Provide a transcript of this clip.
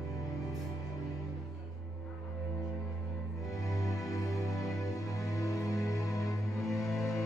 (no speech)